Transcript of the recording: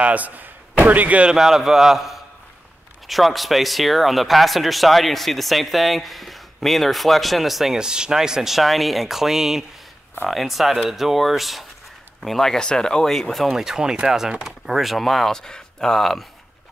Has pretty good amount of trunk space here. On the passenger side, you can see the same thing. Me in the reflection, this thing is nice and shiny and clean. Inside of the doors, I mean, like I said, 08 with only 20,000 original miles.